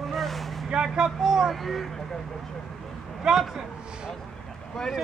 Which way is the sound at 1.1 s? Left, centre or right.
Centre.